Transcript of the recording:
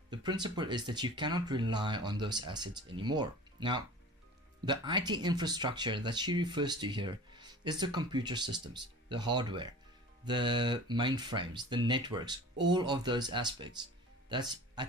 The principle is that you cannot rely on those assets anymore. Now, the IT infrastructure that she refers to here is the computer systems, the hardware, the mainframes, the networks, all of those aspects. That's